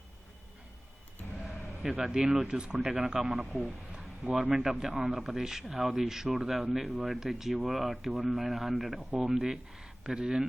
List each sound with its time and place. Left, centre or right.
1.4 s a sound: centre
2.5 s speech: centre
2.7 s speech: centre